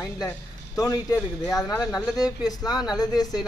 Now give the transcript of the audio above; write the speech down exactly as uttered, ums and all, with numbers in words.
மைண்டில் தோணிக்கிட்டே இருக்குது. அதனால நல்லதே பேசலாம், நல்லதே செய்யலாம்.